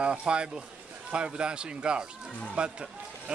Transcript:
Five dancing girls, but.